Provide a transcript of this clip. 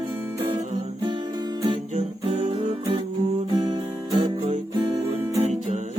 บาน คืนยังเพ้อครวญและคอยควรให้ใจ